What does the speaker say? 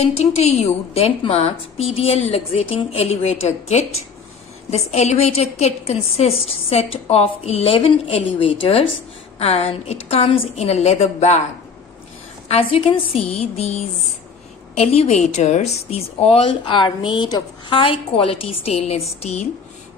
Presenting to you Dentmark's PDL Luxating Elevator Kit. This elevator kit consists set of 11 elevators and it comes in a leather bag. As you can see, these elevators, these all are made of high quality stainless steel.